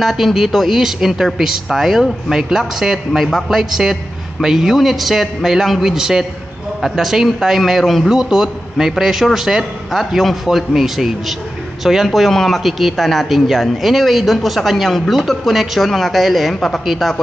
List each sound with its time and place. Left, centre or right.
0.0 s a man's voice: centre
8.1 s a man's voice: centre